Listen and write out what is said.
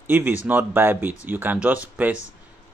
If it's not Bybit, you can just paste.